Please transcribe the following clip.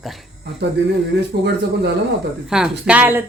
आता विनेश फोगटचं पण झालं ना आता ते. हां, काय आलं?